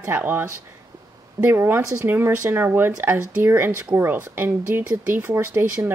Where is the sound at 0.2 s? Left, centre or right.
Right.